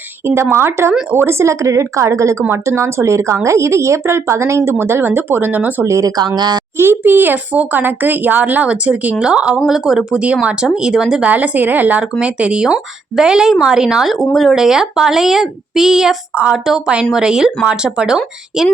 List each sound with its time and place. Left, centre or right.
0.5 s a woman's voice: right
5.8 s a woman's voice: right
6.1 s speech: right
6.7 s speech: right; by 11.3 s centre
11.3 s speech: centre
16.3 s speech: centre